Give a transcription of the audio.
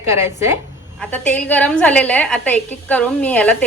करायचंय. आता तेल गरम झालेलं आहे. आता एक एक करून मी याला.